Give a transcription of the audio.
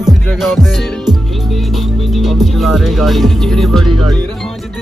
जगह पे हम चला रहे हैं गाड़ी, इतनी बड़ी गाड़ी।